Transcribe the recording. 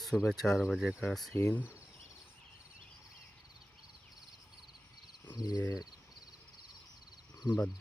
सुबह 4 बजे का सीन। ये।